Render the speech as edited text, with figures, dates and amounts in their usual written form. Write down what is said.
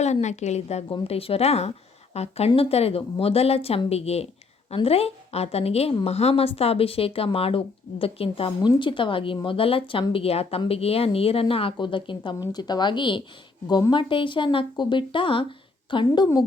ಗಳನ್ನು ಕೇಳಿದ್ದ ಗೊಮ್ಮಟೇಶ್ವರ ಆ ಕಣ್ಣು ತೆರೆದು ಮೊದಲ ಚಂಬಿಗೆ, ಅಂದರೆ ಆತನಿಗೆ ಮಹಾಮಸ್ತಾಭಿಷೇಕ ಮಾಡುವುದಕ್ಕಿಂತ ಮುಂಚಿತವಾಗಿ ಮೊದಲ ಚಂಬಿಗೆ, ಆ ತಂಬಿಗೆಯ ನೀರನ್ನು ಹಾಕುವುದಕ್ಕಿಂತ ಮುಂಚಿತವಾಗಿ ಗೊಮ್ಮಟೇಶ ನಕ್ಕು ಬಿಟ್ಟ ಕಂಡು.